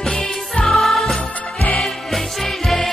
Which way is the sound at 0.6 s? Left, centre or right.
Centre.